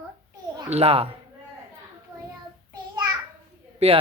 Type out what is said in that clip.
লা।